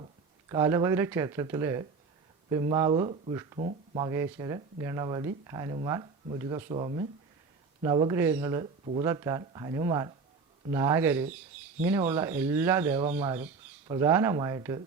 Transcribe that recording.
കാലഭൈരവ ക്ഷേത്രത്തിൽ ബ്രഹ്മാവ്, വിഷ്ണു, മഹേശ്വരൻ, ഗണപതി, ഹനുമാൻ, മുരുകസ്വാമി, നവഗ്രഹങ്ങൾ, ഭൂതത്താൻ, ഹനുമാൻ, നാഗർ, ഇങ്ങനെയുള്ള എല്ലാ ദേവന്മാരും പ്രധാനമായിട്ട്.